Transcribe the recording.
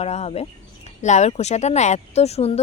করা হবে। লাউয়ের খোসাটা না এত সুন্দর।